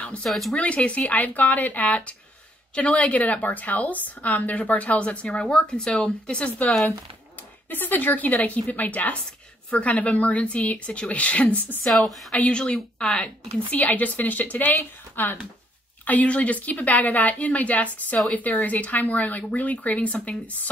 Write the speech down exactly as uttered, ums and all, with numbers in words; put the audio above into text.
So it's really tasty. I've got it at, generally I get it at Bartell's. Um, there's a Bartell's that's near my work. And so this is the, this is the jerky that I keep at my desk for kind of emergency situations. So I usually, uh, you can see I just finished it today. Um, I usually just keep a bag of that in my desk. So if there is a time where I'm like really craving something